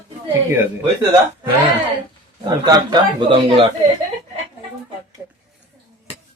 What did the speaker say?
ঠিকই আছে। হয়েছে দা? হ্যাঁ। আটকা আটকা বোতামগুলো আটকা।